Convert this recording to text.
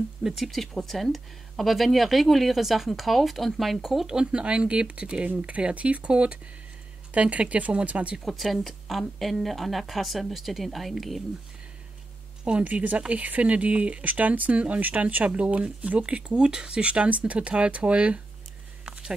Mit 70%. Aber wenn ihr reguläre Sachen kauft und meinen Code unten eingebt, den Kreativcode, dann kriegt ihr 25% am Ende an der Kasse, müsst ihr den eingeben. Und wie gesagt, ich finde die Stanzen und Stanzschablonen wirklich gut. Sie stanzen total toll. Ich zeige